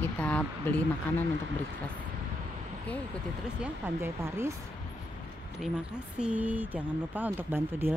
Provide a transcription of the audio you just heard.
Kita beli makanan untuk breakfast. Oke, ikuti terus ya Vanjoy Paris. Terima kasih. Jangan lupa untuk bantu di